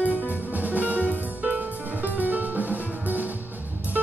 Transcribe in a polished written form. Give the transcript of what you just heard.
(no speech)